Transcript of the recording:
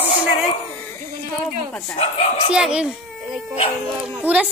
पूरा।